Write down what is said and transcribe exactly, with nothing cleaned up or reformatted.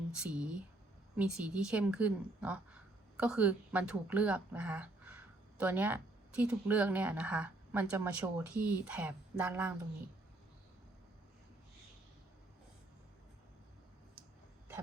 สี มีสีที่เข้มขึ้นเนาะ ก็คือมันถูกเลือกนะคะ ตัวเนี้ยที่ถูกเลือกเนี่ยนะคะ มันจะมาโชว์ที่แถบด้านล่างตรงนี้ แถบ